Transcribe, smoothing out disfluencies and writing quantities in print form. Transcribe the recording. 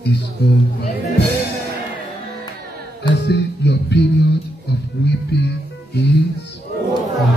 Is over. I say your period of weeping is over.